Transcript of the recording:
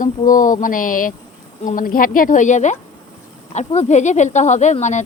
পুরো মানে মানে ঘ্যাট ঘ্যাট হয়ে যাবে। আর পুরো ভেজে ফেলতে হবে, মানে।